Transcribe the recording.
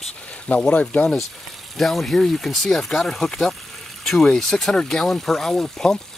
Now what I've done is down here you can see I've got it hooked up to a 600 gallon per hour pump.